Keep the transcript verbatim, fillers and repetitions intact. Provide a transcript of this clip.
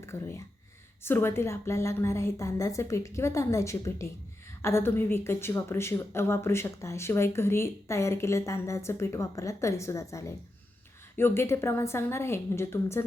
करूया. सुरुवातीला आपल्याला लागणार आहे तांदळाचं पीठ किंवा तांदळाची पिठी. आता तुम्ही विकतची वापरू शिव वापरू शकता, शिवाय घरी तयार केलेलं तांदळाचं पीठ वापरला तरीसुद्धा चालेल. योग्य ते प्रमाण सांगणार आहे, म्हणजे तुमचं.